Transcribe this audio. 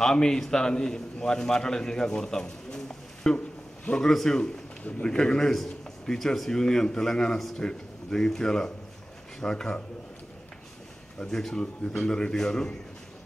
హామీ ఇస్తారని వారిని మాట్లాడాల్సిందిగా కోరుతాము. Progressive recognised teachers union Telangana state Jagtial శాఖ అధ్యక్షులు జితేందర్ రెడ్డి గారు.